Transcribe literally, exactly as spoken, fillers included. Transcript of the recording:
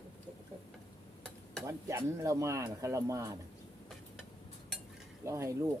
วันจันทร์เรามานะคารามานะ เราให้ลูก